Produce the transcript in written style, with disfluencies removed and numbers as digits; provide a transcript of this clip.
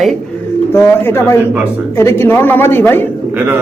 তো এটা ভাই, এটা কি নর না মাদি ভাই? এটা।